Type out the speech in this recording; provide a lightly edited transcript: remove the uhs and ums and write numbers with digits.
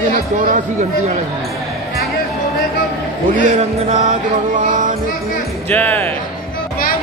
में 84 घंटियाँ लगी हैं। बोलिए रंगनाथ भगवान की जय।